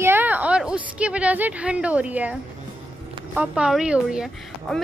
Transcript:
है और उसकी वजह से ठंड हो रही है और पावड़ी हो रही है। और।